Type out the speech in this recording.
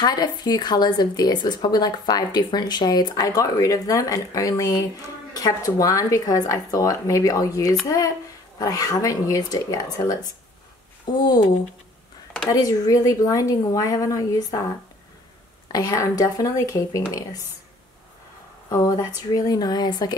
Had a few colors of this. It was probably like 5 different shades. I got rid of them and only kept one because I thought maybe I'll use it, but I haven't used it yet. So let's, ooh, that is really blinding. Why have I not used that? I'm definitely keeping this. Oh, that's really nice. Like,